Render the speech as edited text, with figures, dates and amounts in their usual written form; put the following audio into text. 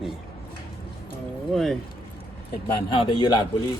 นี่ โอ้ย เฮ็ดบ้านเฮาแต่อยู่ราชบุรี